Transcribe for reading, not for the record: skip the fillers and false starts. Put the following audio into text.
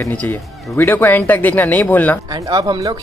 करनी चाहिए। वीडियो को एंड तक देखना नहीं भूलना। एंड अब हम लोग।